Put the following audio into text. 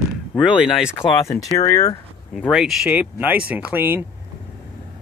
Really nice cloth interior, in great shape, nice and clean.